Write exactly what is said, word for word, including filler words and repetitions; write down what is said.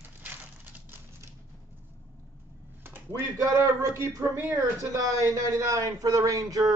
We've got a rookie premiere to nine ninety-nine for the Rangers.